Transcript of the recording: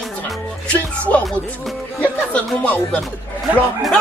Tena hwɛ nsuo a watu. Yɛka sɛ nom a wobɛnom.